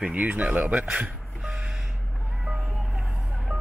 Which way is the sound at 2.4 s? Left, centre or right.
Centre.